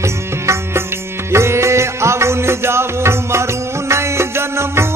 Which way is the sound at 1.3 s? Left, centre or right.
Right.